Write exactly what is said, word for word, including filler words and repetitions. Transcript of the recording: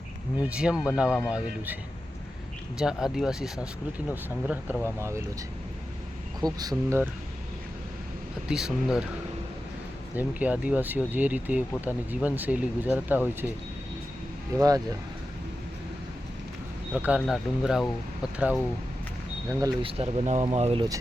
Museum બનાવવામાં આવેલું છે, જ્યાં આદિવાસી સંસ્કૃતિનો સંગ્રહ કરવામાં આવેલો છે. ખૂબ સુંદર, અતિ સુંદર, જેમકે આદિવાસીઓ જે રીતે પોતાની જીવનશૈલી ગુજારતા હોય છે એવા જ પ્રકારના ડુંગરાઓ, પથરાઓ, જંગલ વિસ્તાર બનાવવામાં આવેલો છે.